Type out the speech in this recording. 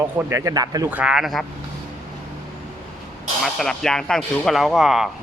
คตเดี๋ยวจะดัดให้ลูกค้านะครับ มาสลับยางตั้งสูงกับเราก็